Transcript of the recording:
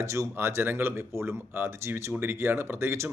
രാജ്യവും ആ ജനങ്ങളും എപ്പോഴും അതിജീവിച്ചുകൊണ്ടിരിക്കുകയാണ്. പ്രത്യേകിച്ചും.